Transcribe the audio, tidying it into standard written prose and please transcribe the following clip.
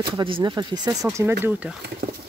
99, elle fait 16 cm de hauteur.